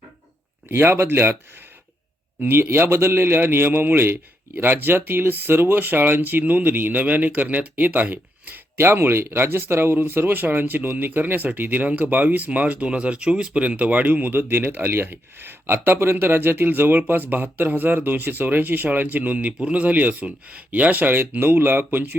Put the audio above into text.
या बदललेल्या नियमामुळे राज्यातील सर्व शाळांची नोंदणी नव्याने करण्यात येत आहे. त्यामुळे राज्यस्तरावरून सर्व शाळांची नोंदणी करण्यासाठी दिनांक 22 मार्च 2024पर्यंत वाढीव मुदत देण्यात आली आहे. आत्तापर्यंत राज्यातील जवळपास 72,284 शाळांची नोंदणी पूर्ण झाली असून या शाळेत 9,25.